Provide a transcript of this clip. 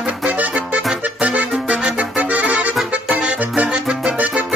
(no speech)